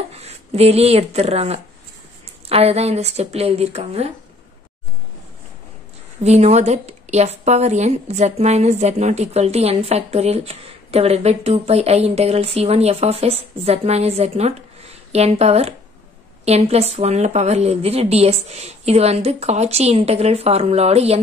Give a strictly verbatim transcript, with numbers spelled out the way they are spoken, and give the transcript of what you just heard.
வெளியே எடுத்துடுறாங்க. அதுதான் இந்த ஸ்டெப்ல எழுதியிருக்காங்க. We know that f power n z minus z naught equal to n factorial divided by two pi I integral c one f of s z minus z naught n power n plus ஒன்ல பவர்ல எழுதிட்டு ds. இது வந்து காச்சி integral ஃபார்முலாவோட.